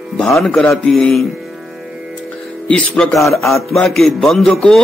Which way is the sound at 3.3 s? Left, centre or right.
Centre.